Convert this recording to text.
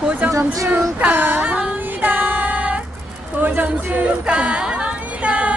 고정 축하합니다. 고정 축하합니다.